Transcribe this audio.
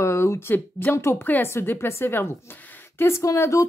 ou qui est bientôt prêt à se déplacer vers vous. Qu'est-ce qu'on a d'autre?